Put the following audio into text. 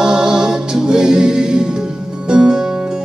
Away.